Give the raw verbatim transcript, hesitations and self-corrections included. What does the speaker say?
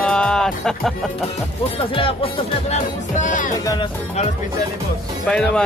Pusta sila, pusta sila, tanan, pusta. Galas, galas pizza ni boss. Bye naman.